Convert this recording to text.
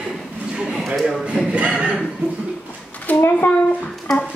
皆さん。